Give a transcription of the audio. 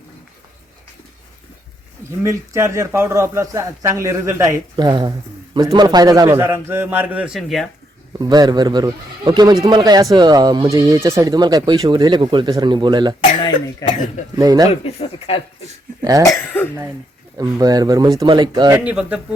ही milk charger powder आपला चांगले result आहेत. हां हां म्हणजे तुम्हाला फायदा जाणवला. सरांचं मार्गदर्शन घ्या. बर बर बर ओके. म्हणजे तुम्हाला काय असं म्हणजे याच्यासाठी तुम्हाला काय पैसे वगैरे दिले का कोळपे सरांनी बोलायला? नाही, काय नाही. नाही ना? हा? नाही. बर बर म्हणजे तुम्हाला एक त्यांनी फक्त.